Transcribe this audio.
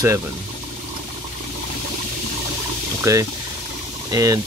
7. Okay, and